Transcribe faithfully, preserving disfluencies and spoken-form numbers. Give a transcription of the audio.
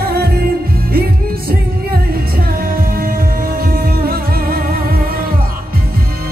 인생열차.